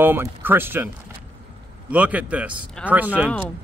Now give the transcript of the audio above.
Oh my, Christian, look at this. I don't know. Christian.